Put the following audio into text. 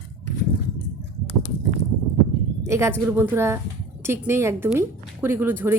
এই গাছগুলো বন্ধুরা ঠিক নেই একদমই, কুড়িগুলো ঝরে।